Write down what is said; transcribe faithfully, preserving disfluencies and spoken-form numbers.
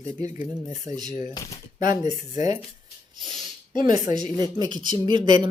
Bir günün mesajı. Ben de size bu mesajı iletmek için bir deneme.